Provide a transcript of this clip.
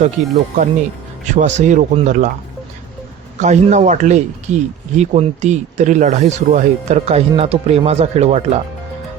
की लोकांनी श्वासही रोखून धरला. काहींना वाटले की ही कोणती तरी लढाई सुरू आहे, तर काहींना तो प्रेमाचा खेळ वाटला.